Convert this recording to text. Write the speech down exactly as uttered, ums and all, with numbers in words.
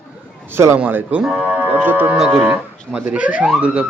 সালামু আলাইকুম। পর্যটন নগরী আমাদের এই সুসং দুর্গা।